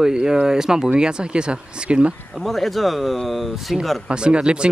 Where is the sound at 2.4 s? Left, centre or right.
Centre.